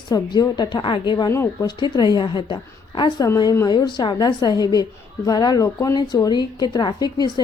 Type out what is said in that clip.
સભ્યો તથા આગેવાનો ઉપસ્થિત રહ્યા હતા. આ સમયે મયુર ચાવડા સાહેબે દ્વારા લોકોને ચોરી કે ટ્રાફિક વિશે.